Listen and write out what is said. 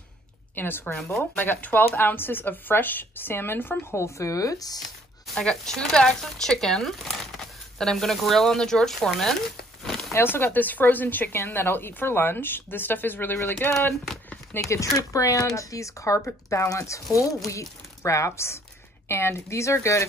in a scramble. I got 12 ounces of fresh salmon from Whole Foods. I got 2 bags of chicken that I'm gonna grill on the George Foreman. I also got this frozen chicken that I'll eat for lunch. This stuff is really, really good. Naked Truth brand. I got these Carb Balance whole wheat wraps, and these are good.